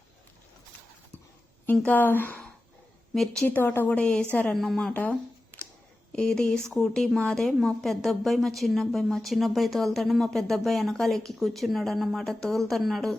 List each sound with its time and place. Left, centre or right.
1.7 s speech: left
3.4 s speech: left
3.8 s speech: centre
4.3 s a woman's voice: left
4.5 s a woman's voice: centre
6.1 s a woman's voice: centre